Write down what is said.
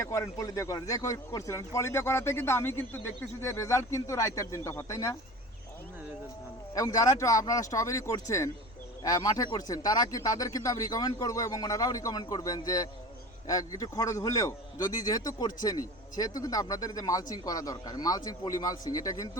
করেন, পলি দিয়ে করেন, যে করছিলেন পলি দিয়ে করাতে কিন্তু আমি কিন্তু দেখতেছি যে রেজাল্ট কিন্তু রাইতের দিন তফাৎ, তাই না? এবং যারা আপনারা স্ট্রবেরি করছেন, মাঠে করছেন, তারা কি তাদের কিন্তু আমি রিকমেন্ড করবো এবং ওনারাও রিকমেন্ড করবেন যে একটু খরচ হলেও যদি যেহেতু করছেনই সেহেতু কিন্তু আপনাদের যে মালচিং করা দরকার, মালচিং পলি মালচিং, এটা কিন্তু।